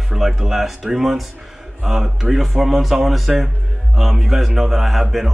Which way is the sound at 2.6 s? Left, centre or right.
Centre.